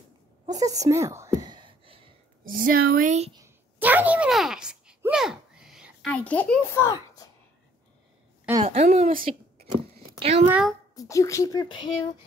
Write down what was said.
What's that smell? Zoe? Don't even ask. No, I didn't fart. Elmo must have... Elmo, did you keep your poo?